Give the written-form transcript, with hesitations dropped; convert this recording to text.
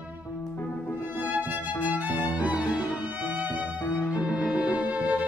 (no speech)